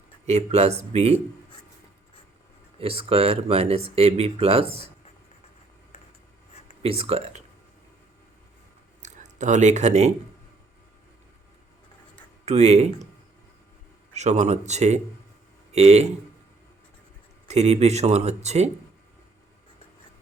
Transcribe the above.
A plus B square minus A B plus B square. তাহলে এখানে 2a সমান হচ্ছে এ, 3b সমান হচ্ছে।